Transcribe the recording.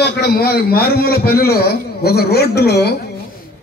అక్కడ మారుమూల పల్లిలో ఒక రోడ్డులో.